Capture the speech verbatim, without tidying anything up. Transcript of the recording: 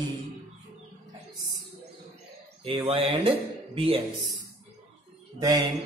X, A Y and B X. Then.